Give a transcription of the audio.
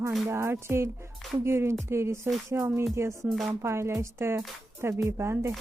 Hande Erçel bu görüntüleri sosyal medyasından paylaştı. Tabii ben de.